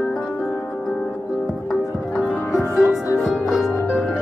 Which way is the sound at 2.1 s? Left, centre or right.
Centre.